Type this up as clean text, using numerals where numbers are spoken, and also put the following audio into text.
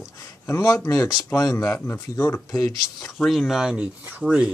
And let me explain that, and if you go to page 393,